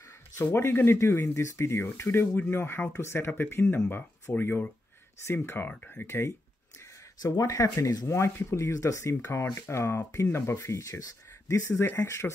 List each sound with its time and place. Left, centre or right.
0.4 s speech: left
6.0 s speech: left
7.3 s speech: left